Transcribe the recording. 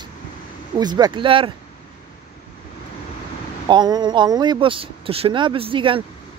Үзбәкләр аңлыйбыз, төшенәбез дигән.